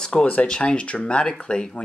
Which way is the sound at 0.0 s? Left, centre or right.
Centre.